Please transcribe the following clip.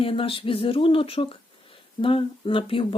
Наш візеруночок на напівбавовну.